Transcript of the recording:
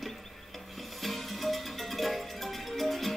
(no speech)